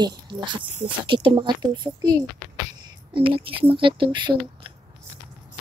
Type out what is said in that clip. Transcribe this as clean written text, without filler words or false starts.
Ang lakas, masakit ito makatusok eh. Ang lakas makatusok.